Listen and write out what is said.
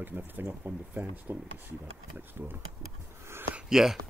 And everything up on the fence. Don't need to see that next door. Yeah.